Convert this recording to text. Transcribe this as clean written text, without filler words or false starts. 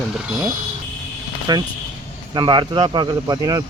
வந்துருக்குங்க. Friends, நம்ம அடுத்ததாக பார்க்குறது பார்த்தீங்கன்னா.